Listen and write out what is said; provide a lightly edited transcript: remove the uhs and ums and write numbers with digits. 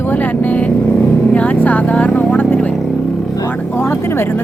അതുപോലെ തന്നെ ഞാൻ സാധാരണ ഓണത്തിന് വരും. ഓണത്തിന് വരുന്ന.